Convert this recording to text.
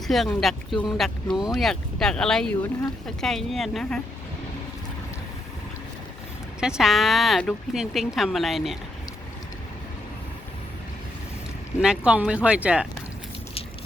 เครื่องดักยุงดักหนูอยากดักอะไรอยู่นะคะใกล้ๆเนี่ยนะคะ ช้าๆดูพี่เต้งเต้งทำอะไรเนี่ย นะกล้องไม่ค่อยจะ